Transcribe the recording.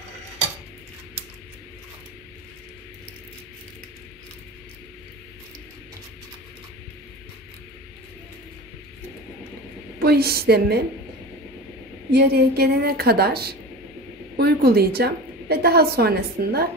Bu işlemi yarıya gelene kadar uygulayacağım ve daha sonrasında